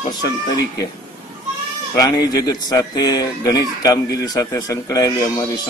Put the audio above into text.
Person તરીકે પ્રાણી જગત સાથે ઘણી જ કામગીરી સાથે સંકળાયેલી અમારી.